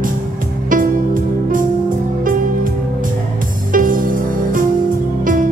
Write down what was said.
(no speech)